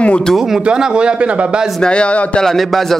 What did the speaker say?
Mutu wana akoya mpe na babase na ye, atala ne base.